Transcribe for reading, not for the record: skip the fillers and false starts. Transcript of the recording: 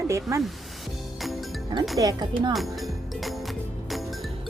เด็ดมัน ให้มันแตกค่ะพี่น้อง